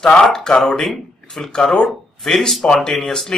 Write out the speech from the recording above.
Start corroding. It will corrode very spontaneously.